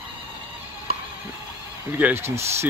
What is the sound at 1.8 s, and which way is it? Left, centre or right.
Speech, centre.